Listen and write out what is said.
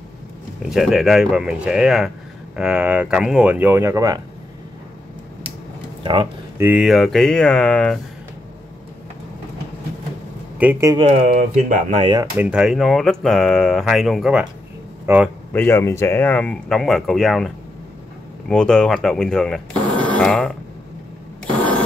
Mình sẽ để đây và mình sẽ cắm nguồn vô nha các bạn. Đó, thì cái phiên bản này á, mình thấy nó rất là hay luôn các bạn. Rồi bây giờ mình sẽ đóng mở cầu dao này, motor hoạt động bình thường này. Đó.